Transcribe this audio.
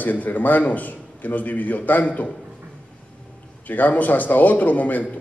Y entre hermanos, que nos dividió tanto. Llegamos hasta otro momento.